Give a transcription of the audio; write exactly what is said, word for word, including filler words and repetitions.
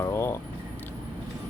တော့။